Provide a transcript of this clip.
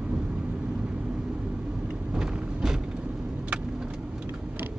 (no speech)